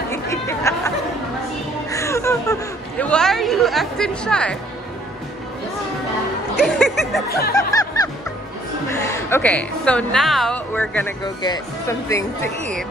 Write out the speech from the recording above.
Why are you acting shy? Now we're going to go get something to eat.